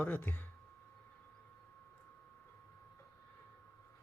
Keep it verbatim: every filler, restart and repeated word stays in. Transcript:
Варити.